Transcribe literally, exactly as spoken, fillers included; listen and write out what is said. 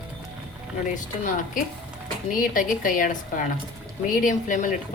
ನೋಡಿ, ಇಷ್ಟನ್ನು ಹಾಕಿ ನೀಟಾಗಿ ಕೈ ಆಡಿಸ್ಕೊಳ್ಳೋಣ. ಮೀಡಿಯಮ್ ಫ್ಲೇಮಲ್ಲಿ ಇಟ್ಕೊಂಡು.